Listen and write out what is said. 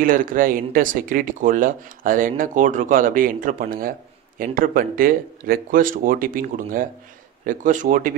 கீழே இருக்கிற enter security கோடில் அதில் என்ன கோட் இருக்கோ அதை அப்படியே என்ட்ரு பண்ணுங்கள். என்ட்ரு பண்ணிட்டு ரெக்வஸ்ட் ஓடிபின்னு கொடுங்க. Request OTP.